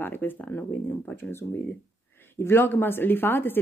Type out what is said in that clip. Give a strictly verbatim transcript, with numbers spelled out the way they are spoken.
Quest'anno, quindi non faccio nessun video. I vlogmas li fate se